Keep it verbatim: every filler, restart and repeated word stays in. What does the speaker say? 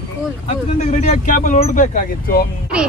ಹತ್ತು ಗಂಟೆಗೆ ರೆಡಿಯಾಗಿ ಕ್ಯಾಬಲ್ಲಿ ಹೊರಡ್ಬೇಕಾಗಿತ್ತು.